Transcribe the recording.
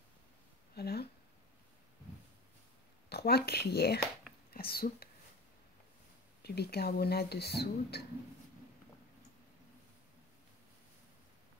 Voilà. 3 cuillères à soupe du bicarbonate de soude.